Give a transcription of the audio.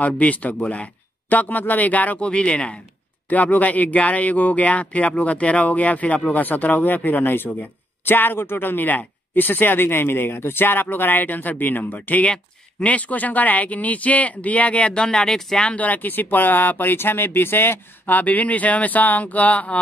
और 20 तक बोला है। तक मतलब 11 को भी लेना है, तो आप लोग का 11 एगो हो गया, फिर आप लोग का 13 हो गया, फिर आप लोग का 17 हो गया, फिर 19 हो गया, 4 को टोटल मिला है, इससे अधिक नहीं मिलेगा। तो 4 आप लोग का right answer B number, ठीक है। नेक्स्ट क्वेश्चन कर रहा है कि नीचे दिया गया दंड आरेख श्याम द्वारा किसी परीक्षा में विषय विभिन्न विषयों में 100 अंक।